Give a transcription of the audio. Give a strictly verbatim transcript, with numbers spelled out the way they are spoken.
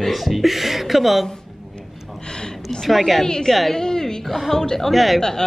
Come on. Try again. Me, it's Go. You. You got to hold it on Go. Better.